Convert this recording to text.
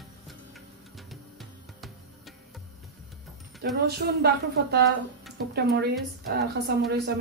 তো রসুন, বাখর পাতা, শুকনা মরিচ আর কাঁচা মরিচ আমি